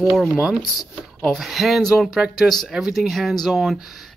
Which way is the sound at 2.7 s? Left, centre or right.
Centre.